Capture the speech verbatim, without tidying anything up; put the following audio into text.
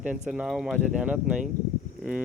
त्यांचं नाव माझ्या ध्यानात नाही.